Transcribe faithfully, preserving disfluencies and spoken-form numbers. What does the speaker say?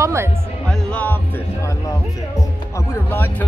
Performance? I loved it. I loved it. I would have liked to.